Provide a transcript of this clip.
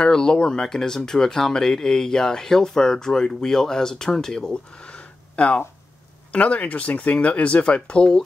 Lower mechanism to accommodate a Hailfire droid wheel as a turntable. Now, another interesting thing though is if I pull